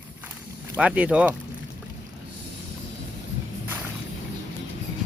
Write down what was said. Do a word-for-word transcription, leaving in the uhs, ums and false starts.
ปาติโถ